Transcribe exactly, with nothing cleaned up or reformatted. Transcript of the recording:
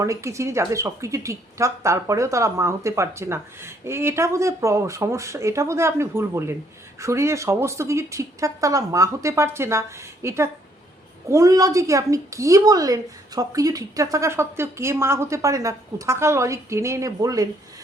অনেককে চিনি যাদের সব কিছু ঠিকঠাক, তারপরেও তারা মা হতে পারছে না। এটা বোধহয় সমস্যা, এটা বোধহয় আপনি ভুল বললেন। শরীরের সমস্ত কিছু ঠিকঠাক, তারা মা হতে পারছে না, এটা কোন লজিকে আপনি কি বললেন? সব কিছু ঠিকঠাক থাকা সত্ত্বেও কে মা হতে পারে না, কোথাকার লজিক টেনে এনে বললেন?